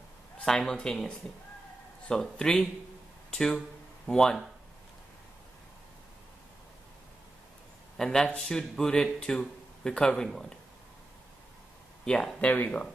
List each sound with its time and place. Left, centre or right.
0.5 s speech: centre
8.0 s speech: centre
12.0 s speech: centre